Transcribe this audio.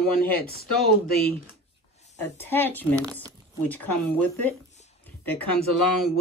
One had stole the attachments which come with it, that comes along.